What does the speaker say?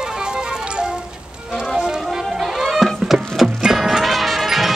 (no speech)